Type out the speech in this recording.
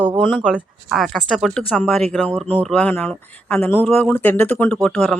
ஒவ்வொன்றும் கஷ்டப்பட்டு சம்பாதிக்கிறோம். ஒரு 100 ரூவானாலும் அந்த 100 ரூவா கூட தெண்டத்துக்கு கொண்டு போட்டு வர்ற.